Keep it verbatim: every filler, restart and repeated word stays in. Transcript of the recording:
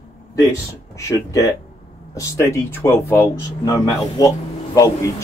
This should get a steady twelve volts no matter what voltage.